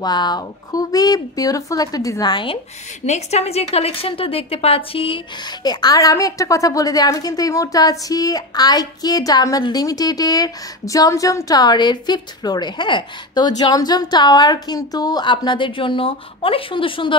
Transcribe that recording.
Wow, খুবই beautiful একটা design. Next আমি যে কালেকশনটা দেখতে পাচ্ছি, আর আমি একটা কথা বলে দিই, আমি কিন্তু এই মুহূর্তে আছি আইকে ডায়মন্ড লিমিটেডের জমজম টাওয়ারের 5th ফ্লোরে। হ্যাঁ, তো জমজম টাওয়ার কিন্তু আপনাদের জন্য অনেক সুন্দর সুন্দর।